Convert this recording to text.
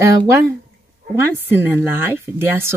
Once in a life, there are.